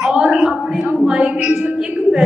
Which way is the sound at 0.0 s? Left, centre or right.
Centre.